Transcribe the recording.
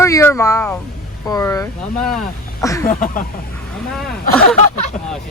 Your mom for Mama. Mama.